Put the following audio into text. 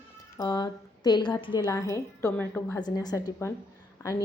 तेल घातलेलं आहे टोमॅटो भाजण्यासाठी पण. आणि.